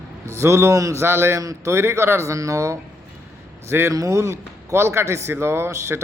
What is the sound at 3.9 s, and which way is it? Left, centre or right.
Speech, right.